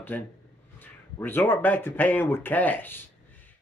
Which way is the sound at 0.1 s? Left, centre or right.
Centre.